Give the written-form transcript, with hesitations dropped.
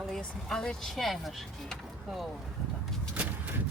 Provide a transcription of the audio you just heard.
Ale jest, ale ciężki. Kurwa.